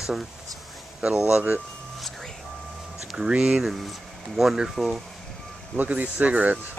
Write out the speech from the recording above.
Awesome. Gotta love it. It's green. It's green and wonderful. Look at these cigarettes.